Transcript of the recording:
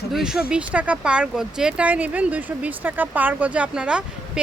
220 টাকা পার গজ, যেটাই নেবেন 220 টাকা পার গজে আপনারা।